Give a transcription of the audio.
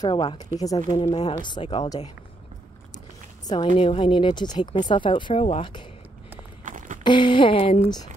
For a walk because I've been in my house like all day. So I knew I needed to take myself out for a walk. And